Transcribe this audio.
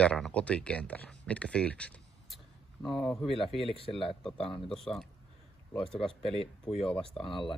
Vieraana kotikentällä. Mitkä fiilikset? No hyvillä fiiliksillä, että niin tuossa loistokas peli Puijoa vastaan alla.